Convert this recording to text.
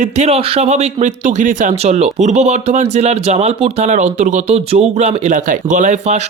বৃদ্ধের অস্বাভাবিক মৃত্যু ঘিরে চাঞ্চল্য। পূর্ব বর্ধমান জেলার জামালপুর থানার অন্তর্গত জৌগ্রাম এলাকায় গলায় ফাঁস